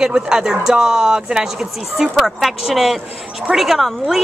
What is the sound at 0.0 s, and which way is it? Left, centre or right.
Speech, centre.